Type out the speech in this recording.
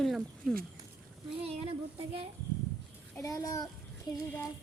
হ্যাঁ, এখানে ভূত থাকে। এটা হলো খেজুর গাছ।